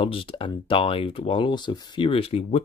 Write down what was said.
Dodged and dived while also furiously whipping.